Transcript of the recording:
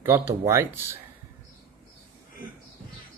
Got the weights.